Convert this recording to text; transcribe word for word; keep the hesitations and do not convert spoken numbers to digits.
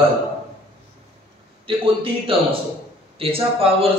ते कोणतीही टर्म असो, त्याचा पॉवर.